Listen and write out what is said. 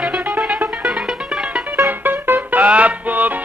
Απόψε.